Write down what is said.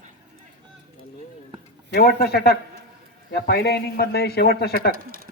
शेवटचं षटक, या पहिल्या इनिंग मधलं हे शेवटचं षटक.